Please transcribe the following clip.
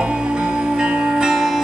(no speech)